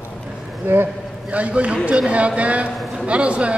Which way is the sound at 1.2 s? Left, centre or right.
Right.